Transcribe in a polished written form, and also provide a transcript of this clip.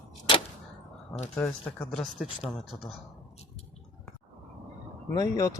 Ale to jest taka drastyczna metoda. No i oto.